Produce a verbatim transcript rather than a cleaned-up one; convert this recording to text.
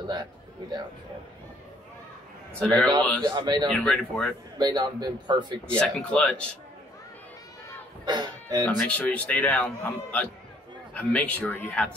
That to put me down, Cam. So there it was. I may not been, getting ready for it. May not have been perfect yet. Second clutch. And I make sure you stay down. I'm, I, I make sure you have to.